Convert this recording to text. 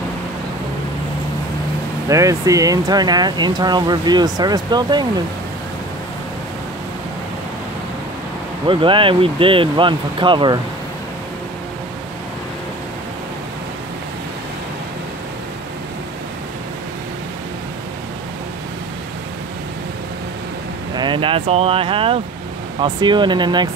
There is the Internal Review Service Building. We're glad we did run for cover. And that's all I have. I'll see you in the next